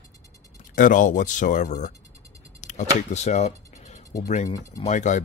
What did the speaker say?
at all whatsoever. I'll take this out. We'll bring my guy